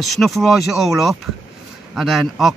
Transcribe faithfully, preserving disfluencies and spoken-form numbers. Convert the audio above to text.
Snufferize it all up, and then I'll